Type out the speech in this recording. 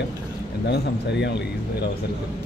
എന്താണ് സംസാരിക്കാനുള്ളത് ഈ ഒരു അവസരത്തിൽ?